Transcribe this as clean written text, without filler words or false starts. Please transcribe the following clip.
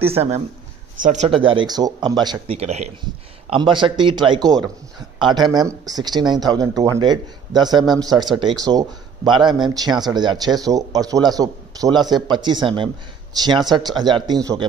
30 mm 67,100 Amba शक्ति के रहे। अंबा शक्ति ट्राइकोर 8 mm 69,200, 10 mm 67,100, 12 mm 66,600 और 16 से 25 mm 66,300 के।